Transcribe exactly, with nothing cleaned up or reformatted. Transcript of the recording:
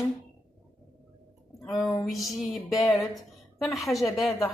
ويجي بارد، زعما حاجة باردة.